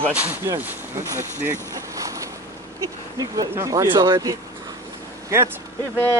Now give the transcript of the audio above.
Nicht fliegen. Nicht fliegen. Anzuhalten. Geht's? Hilfe!